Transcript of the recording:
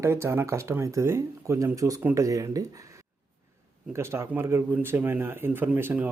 చాలా కష్టమవుతుంది, కొంచెం చూసుకుంటూ చేయండి. ఇంకా స్టాక్ మార్కెట్ గురించి ఏమైనా ఇన్ఫర్మేషన్.